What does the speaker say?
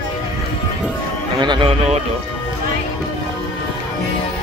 Mga nanonood, oh.